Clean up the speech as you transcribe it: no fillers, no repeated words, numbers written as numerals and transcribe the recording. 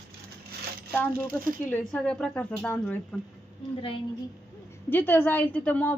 तांदूळ कसं किलो आहे? सगळ्या प्रकारचा तांदूळ आहेत पण. इंद्रायणी घे. जिथं जाईल तिथं.